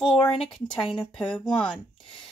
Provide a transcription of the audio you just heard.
4 in a container per one.